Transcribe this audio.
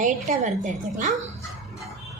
லைட்டாக வறுத்து எடுத்துக்கலாம்.